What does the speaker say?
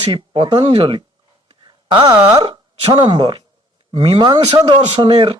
পতঞ্জলি। আর 6 নম্বর, মীমাংসা দর্শনের